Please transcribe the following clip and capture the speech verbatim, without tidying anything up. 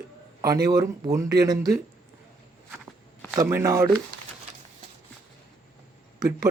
அனைவரும் ஒன்றிணைந்து தமிழ்நாடு. பிற்ப.